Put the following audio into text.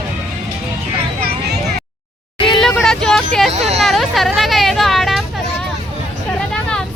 వీళ్ళు కూడా జోక్ చేస్తున్నారు. సరదాగా ఏదో ఆడాం కదా, సరదాగా.